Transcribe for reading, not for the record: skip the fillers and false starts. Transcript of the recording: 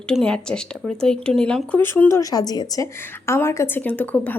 একটু নেওয়ার চেষ্টা করি। তো একটু নিলাম, খুবই সুন্দর সাজিয়েছে, আমার কাছে কিন্তু খুব ভালো।